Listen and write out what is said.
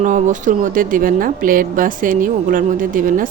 বস্তুর মধ্যে দিবেন না, প্লেট বা সেনি ওগুলোর মধ্যে দিবেন না।